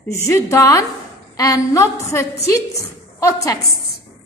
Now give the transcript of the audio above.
Je donne un autre titre au texte.